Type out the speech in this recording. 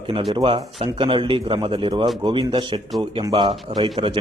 ತಾಲೂಕಿನಲ್ಲಿರುವ ಸಂಕನಹಳ್ಳಿ ಗ್ರಾಮದಲ್ಲಿರುವ ಗೋವಿಂದ ಶೆಟ್ರು ಎಂಬ ರೈತರ.